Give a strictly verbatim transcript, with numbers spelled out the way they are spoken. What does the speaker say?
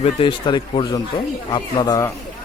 তেইশ তারিখ পর্যন্ত আপনারা।